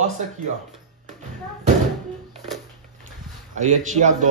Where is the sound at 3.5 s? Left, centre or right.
Right.